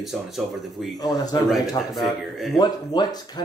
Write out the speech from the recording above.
And so on and so forth. If we arrive at that figure. What kind